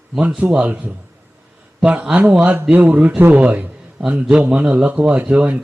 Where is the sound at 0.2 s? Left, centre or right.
Centre.